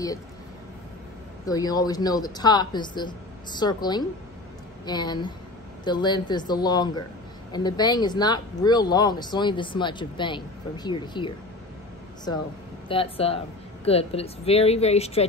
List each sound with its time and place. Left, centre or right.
1.4 s speech: centre
12.8 s speech: centre